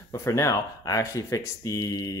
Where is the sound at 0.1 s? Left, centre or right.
Left.